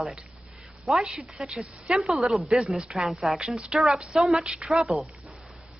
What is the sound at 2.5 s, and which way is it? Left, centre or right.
Speech, right.